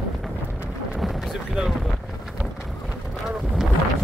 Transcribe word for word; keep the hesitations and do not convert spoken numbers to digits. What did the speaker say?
Bizimkiler orada.